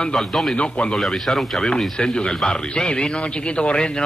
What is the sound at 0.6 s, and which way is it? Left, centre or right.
Speech, left.